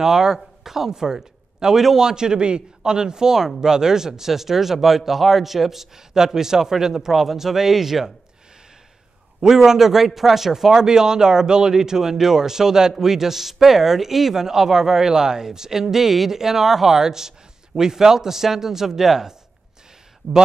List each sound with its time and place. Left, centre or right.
0.0 s a man's voice: centre
9.4 s a man's voice: centre